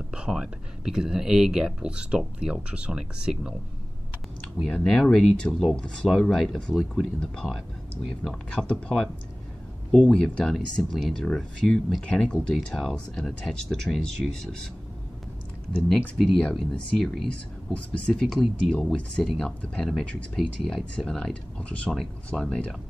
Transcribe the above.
Pipe, because an air gap will stop the ultrasonic signal. We are now ready to log the flow rate of liquid in the pipe. We have not cut the pipe. All we have done is simply enter a few mechanical details and attach the transducers. The next video in the series will specifically deal with setting up the Panametrics PT878 ultrasonic flow meter.